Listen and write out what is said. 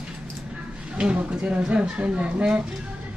動くゼロゼロしてんだよね。